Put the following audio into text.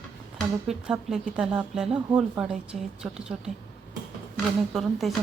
थालीपीठ थापले की त्याला आपल्याला होल पाडायचे आहेत छोटे छोटे, जेणेकरून त्याच्या.